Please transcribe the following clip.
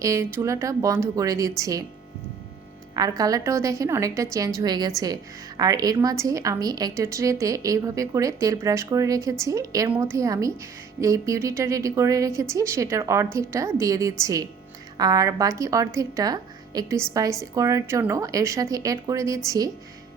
চুলাটা বন্ধ করে দিচ্ছি। আর কালারটাও দেখেন অনেকটা চেঞ্জ হয়ে গেছে। আর এর মাঝে আমি একটা ট্রেতে এইভাবে করে তেল ব্রাশ করে রেখেছি। এর মধ্যে আমি এই পিউরিটা রেডি করে রেখেছি সেটার অর্ধেকটা দিয়ে দিচ্ছি, আর বাকি অর্ধেকটা একটু স্পাইসি করার জন্য এর সাথে অ্যাড করে দিচ্ছি।